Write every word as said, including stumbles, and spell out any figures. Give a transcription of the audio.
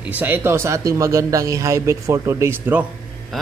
Isa ito sa ating magandang i-high bet for today's draw.